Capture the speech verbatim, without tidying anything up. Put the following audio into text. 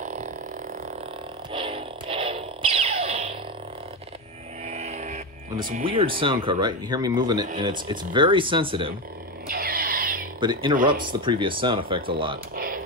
And this weird sound card, right? You hear me moving it, and it's, it's very sensitive, but it interrupts the previous sound effect a lot.